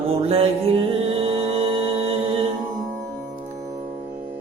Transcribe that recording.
உலகில்.